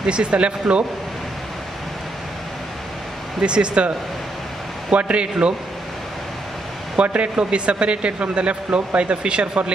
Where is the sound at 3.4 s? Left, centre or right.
Right.